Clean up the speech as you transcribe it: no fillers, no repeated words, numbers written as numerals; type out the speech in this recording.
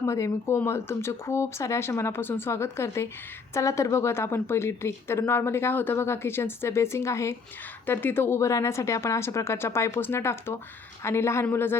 मध्ये मी कोमल तुमचे खूप सारे अशा मनापासून स्वागत करते. चला तर बघूयात आपण पहिली ट्रिक. तर नॉर्मली काय होतं बघा, किचनचं जे बेसिंग आहे तर तिथं उभं राहण्यासाठी आपण अशा प्रकारच्या पायपुसण्या टाकतो आणि लहान मुलं जर